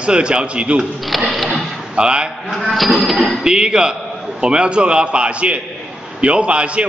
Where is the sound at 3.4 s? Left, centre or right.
Centre.